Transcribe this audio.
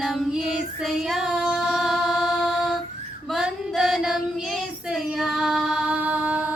యేసయ్యా, వందనం యేసయ్యా.